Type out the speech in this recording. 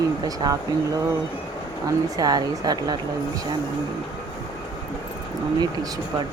ఇంకా షాపింగ్లో అన్ని శారీస్ అట్లా అట్లా చూశానండి. అన్నీ టిష్యూ పట్టు.